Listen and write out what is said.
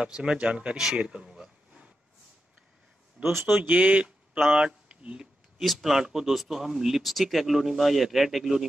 आपसे मैं जानकारी शेयर करूंगा। दोस्तों ये प्लांट, इस प्लांट को दोस्तों हम लिपस्टिक एग्लोनिमा या रेड एग्लोनिमा।